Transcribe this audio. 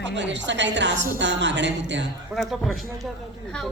बरेचसा काही त्रास होता, मागण्या होत्या. पण आता प्रश्नाचा.